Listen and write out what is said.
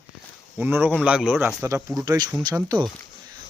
অন্যরকম লাগলো, রাস্তাটা পুরোটাই শুনশান তো।